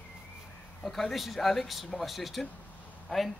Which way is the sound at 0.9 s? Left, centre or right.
Centre.